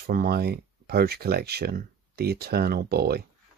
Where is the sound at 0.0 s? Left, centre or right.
Right.